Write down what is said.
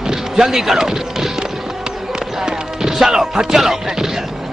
जल्दी करो, चलो चलो।